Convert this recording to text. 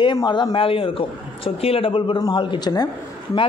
மாதிரி தான் மேலேயும் இருக்கும். ஸோ கீழே double bedroom hall kitchen, மேலே.